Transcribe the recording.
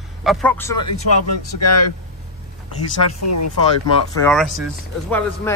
Approximately 12 months ago, he's had 4 or 5 Mark III RSs, as well as